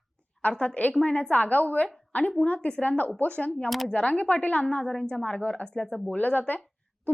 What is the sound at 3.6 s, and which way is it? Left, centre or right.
Speech, centre.